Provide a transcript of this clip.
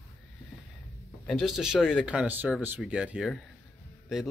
And just to show you the kind of service we get here, they